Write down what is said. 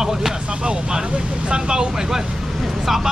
3包500，3包500块，3包。